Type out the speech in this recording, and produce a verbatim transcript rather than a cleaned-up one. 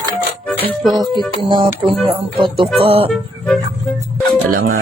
Ay, bakit tinapon niyo ang patuka? Alangan.